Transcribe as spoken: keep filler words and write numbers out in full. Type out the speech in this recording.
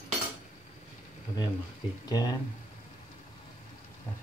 Tá vendo? Aqui.